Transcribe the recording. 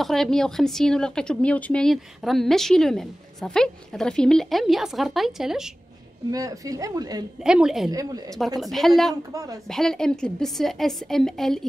أخرى غير ب 150 ولا لقيتو ب 180، راه ماشي le même. صافي، هذا راه فيه من ال M يا أصغر taille تالاش؟ في ال M وال L. ال M وال L. تبارك الله، بحال ال M تلبس S M L.